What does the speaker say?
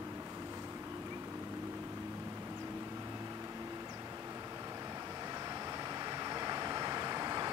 (no speech)